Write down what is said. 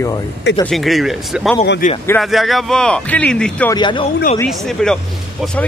Esto es increíble. Vamos a continuar. Gracias, capo. Qué linda historia, ¿no? Uno dice, pero vos sabés.